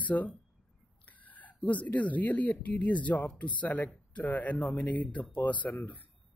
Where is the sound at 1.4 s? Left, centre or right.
Left.